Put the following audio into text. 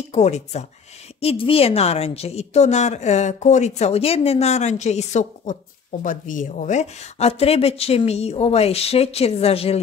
Korica. I dvije naranče. I to korica od jedne naranče i sok od oba dvije ove. A trebat će mi i ovaj šećer za.